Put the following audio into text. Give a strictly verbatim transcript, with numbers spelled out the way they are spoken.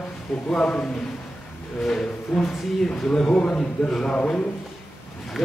Покладені е, функції, делеговані державою.